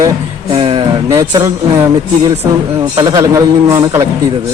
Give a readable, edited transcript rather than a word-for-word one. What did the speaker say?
Natural materials പല സ്ഥലങ്ങളിൽ നിന്നുമാണ് കളക്ട് ചെയ്തത്.